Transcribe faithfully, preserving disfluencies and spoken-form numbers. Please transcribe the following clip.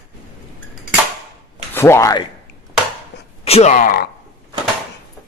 Fight! Cha!